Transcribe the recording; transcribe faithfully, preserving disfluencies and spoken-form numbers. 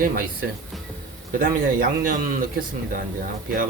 맛있어요. 그 다음에 이제 양념 넣겠습니다. 이제 비아.